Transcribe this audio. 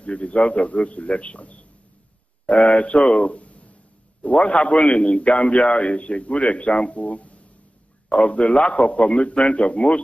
The result of those elections. So what happened in Gambia is a good example of the lack of commitment of most